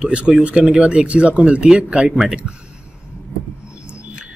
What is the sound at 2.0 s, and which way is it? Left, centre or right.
Speech, centre.